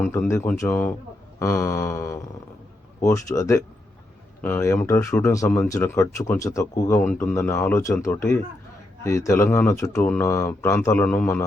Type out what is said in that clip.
ఉంటుంది. కొంచెం పోస్ట్ అదే ఏమంటారు, షూటింగ్ సంబంధించిన ఖర్చు కొంచెం తక్కువగా ఉంటుందనే ఆలోచనతోటి ఈ తెలంగాణ చుట్టూ ఉన్న ప్రాంతాలను మన.